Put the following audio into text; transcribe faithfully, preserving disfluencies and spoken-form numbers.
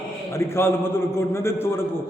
అరికాలు మొదలు నడెత్తు వరకు.